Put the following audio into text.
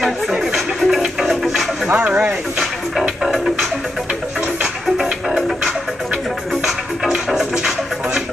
All right.